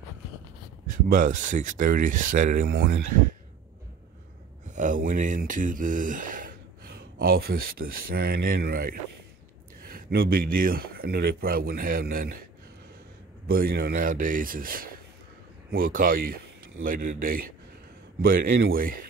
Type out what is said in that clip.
It's about 6:30 Saturday morning. I went into the office to sign in, right? No big deal. I knew they probably wouldn't have nothing. But, you know, nowadays it's, we'll call you later today. But anyway,